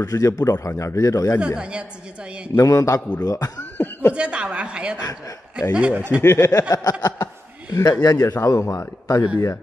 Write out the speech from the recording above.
直接不找厂家，直接找燕姐。找厂家直接找燕姐。能不能打骨折？骨折打完还要打折。哎呦我去！燕姐啥文化？大学毕业。